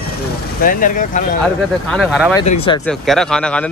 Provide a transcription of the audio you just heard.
पहले खाना अरे कहते खाना खा रहा भाई इधर की साइड से, कह रहा खाना खाने।